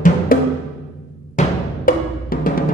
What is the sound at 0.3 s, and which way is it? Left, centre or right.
Music, left.